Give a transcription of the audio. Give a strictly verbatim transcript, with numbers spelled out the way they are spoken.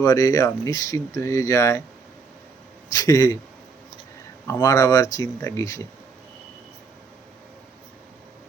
পারে আর নিশ্চিন্ত হয়ে যায় যে আমার আবার চিন্তা কিসে।